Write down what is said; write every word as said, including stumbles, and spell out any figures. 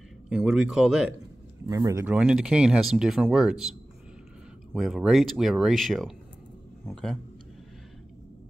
And what do we call that? Remember, the growing and decaying has some different words. We have a rate, we have a ratio. Okay.